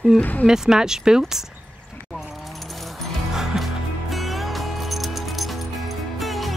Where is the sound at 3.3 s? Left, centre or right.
Centre.